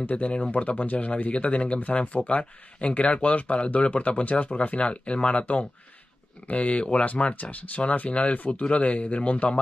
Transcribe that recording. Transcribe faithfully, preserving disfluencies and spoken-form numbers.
Tener un portaponcheras en la bicicleta, tienen que empezar a enfocar en crear cuadros para el doble portaponcheras, porque al final el maratón eh, o las marchas son al final el futuro de, del mountain.